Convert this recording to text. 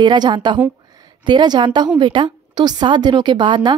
तेरा जानता हूँ बेटा, तू 7 दिनों के बाद ना।